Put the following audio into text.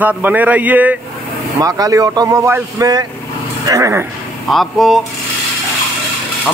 साथ बने रहिए माँ काली ऑटोमोबाइल्स में। आपको।